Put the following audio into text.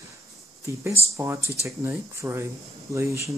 The best biopsy technique for a lesion